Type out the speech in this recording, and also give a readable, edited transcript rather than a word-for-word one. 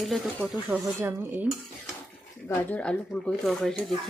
তো কত সহজে আমি এই গাজর আলু ফুলকপি তরকারিটা দেখে।